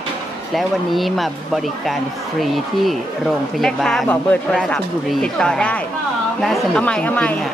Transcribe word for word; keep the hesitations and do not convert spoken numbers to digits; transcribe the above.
และวันนี้มาบริการฟรีที่โรงพยาบาล แม่ค้าบอกเบอร์โทรศัพท์ ราชบุรี ติดต่อได้ น่าสนุก เอาใหม่เอาใหม่ จริงๆอ่ะ。